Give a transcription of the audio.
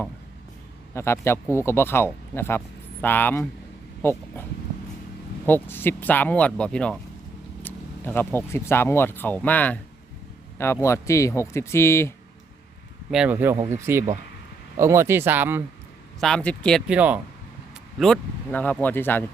นะครับจับคู่กับบ่เข้านะครับ3 6 63งวดบ่พี่น้อง นะครับ63งวดเข้ามานะครับงวดที่64แม่นบ่พี่น้อง64บ่ เอางวดที่3 37พี่น้อง หลุดนะครับงวดที่